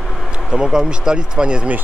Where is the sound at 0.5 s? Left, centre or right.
Centre.